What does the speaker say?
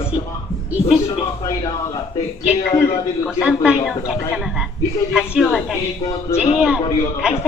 伊勢市です。外宮ご参拝のお客様は橋を渡り JR 改札。